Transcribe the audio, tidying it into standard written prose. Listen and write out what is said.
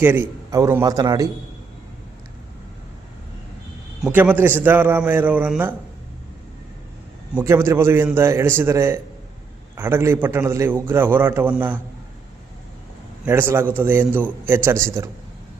ಕೇರಿ ಅವರು ಮಾತನಾಡಿ, ಮುಖ್ಯಮಂತ್ರಿ ಸಿದ್ದರಾಮಯ್ಯರವರನ್ನು ಮುಖ್ಯಮಂತ್ರಿ ಪದವಿಯಿಂದ ಇಳಿಸಿದರೆ ಹಡಗಲಿ ಪಟ್ಟಣದಲ್ಲಿ ಉಗ್ರ ಹೋರಾಟವನ್ನು ನಡೆಸಲಾಗುತ್ತದೆ ಎಂದು ಎಚ್ಚರಿಸಿದರು.